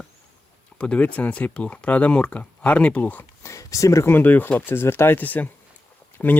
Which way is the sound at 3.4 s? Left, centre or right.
Left.